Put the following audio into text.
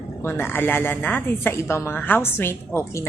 Kung naalala natin sa ibang mga housemate, okay.